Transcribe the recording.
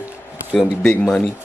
You feel me? Big money.